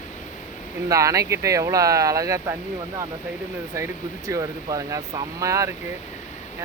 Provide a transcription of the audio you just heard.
இந்த அணைக்கிட்ட எவ்வளோ அழகாக தண்ணி வந்து அந்த சைடு இந்த சைடு குதிச்சு வருது பாருங்கள். செம்மையாக இருக்குது.